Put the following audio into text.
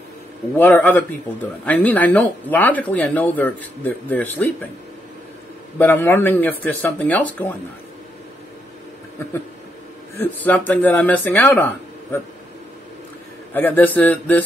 What are other people doing? I mean, I know, logically, I know they're sleeping. But I'm wondering if there's something else going on. Something that I'm missing out on. But I got this. This.